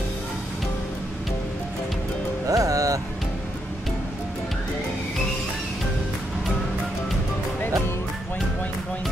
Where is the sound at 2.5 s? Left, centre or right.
Right.